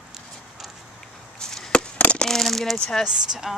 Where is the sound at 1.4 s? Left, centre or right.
Centre.